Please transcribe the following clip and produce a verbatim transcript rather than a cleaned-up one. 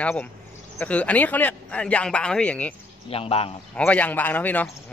นะครับผม ก็คืออันนี้เขาเรียกยางบางไหมพี่อย่างนี้ ยางบางครับ อ๋อก็ยางบางนะพี่เนาะ